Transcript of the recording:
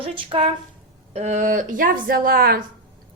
Ложечка. Я взяла.